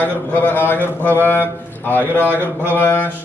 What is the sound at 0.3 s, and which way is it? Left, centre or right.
A man's voice, left.